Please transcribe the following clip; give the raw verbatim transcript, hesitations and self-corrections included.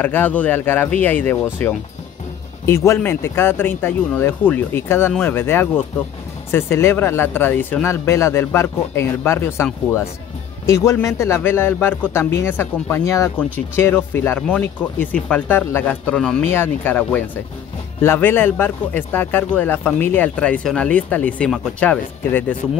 Cargado de algarabía y devoción. Igualmente, cada treinta y uno de julio y cada nueve de agosto se celebra la tradicional vela del barco en el barrio San Judas. Igualmente, la vela del barco también es acompañada con chichero, filarmónico y sin faltar la gastronomía nicaragüense. La vela del barco está a cargo de la familia del tradicionalista Lisímaco Chávez, que desde su